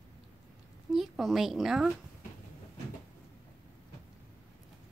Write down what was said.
Nhét vào miệng nó.